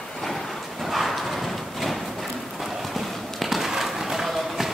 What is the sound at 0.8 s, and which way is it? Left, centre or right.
Clip-clop, centre.